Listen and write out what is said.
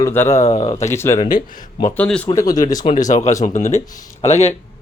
ధర తగ్గించలేరండి. మొత్తం తీసుకుంటే కొద్దిగా డిస్కౌంట్ చేసే అవకాశం ఉంటుందండి. అలాగే.